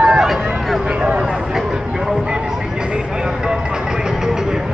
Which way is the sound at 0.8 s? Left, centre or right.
Centre.